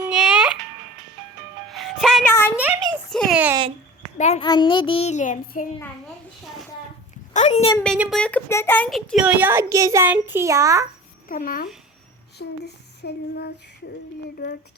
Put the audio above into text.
Anne. Sen anne misin? Ben anne değilim. Senin annen dışarıda. Annem beni bırakıp neden gidiyor ya? Gezenti ya. Tamam. Şimdi Selena şöyle dört.